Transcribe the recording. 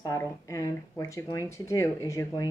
Bottle, and what you're going to do is you're going